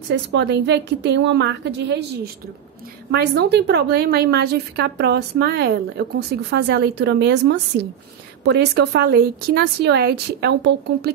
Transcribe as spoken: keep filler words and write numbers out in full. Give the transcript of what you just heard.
Vocês podem ver que tem uma marca de registro. Mas não tem problema a imagem ficar próxima a ela, eu consigo fazer a leitura mesmo assim. Por isso que eu falei que na Silhouette é um pouco complicado.